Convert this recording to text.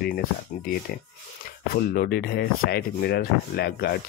ने साथ में दिए थे। फुल लोडेड है, side mirror, leg guard.